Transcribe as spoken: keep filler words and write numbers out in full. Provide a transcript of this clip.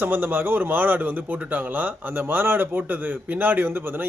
சம்பந்தமாக ஒரு மாநாடு வந்து போட்டுட்டாங்களாம். அந்த மாநாடு போட்டது பின்னாடி வந்து பார்த்தீங்கன்னா.